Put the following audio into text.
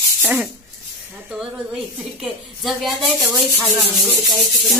हाँ, तो रोज वही के जब याद आए तो वही खा लेंगे।